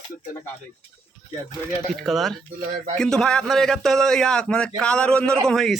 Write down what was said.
পিট colour. কিন্তু ভাই আপনার এটা তো হলো ইয়া মানে কালার অন্যরকম হয়ে গেছে।